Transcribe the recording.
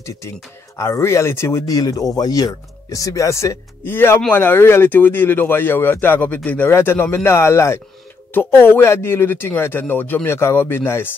Thing. A reality we deal with over here. You see me I say, yeah man, a reality we deal with over here. We are talk about the thing right now, me nah lie. To how we are dealing with the thing right now, Jamaica gonna be nice.